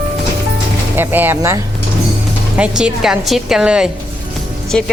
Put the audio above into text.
แอบๆนะ ให้ชิดกันชิดกันเลย ชิดกัน